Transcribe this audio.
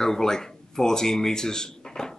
Over like 14 meters.